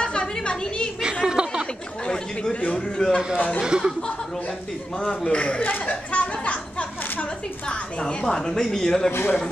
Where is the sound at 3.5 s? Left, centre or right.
Centre.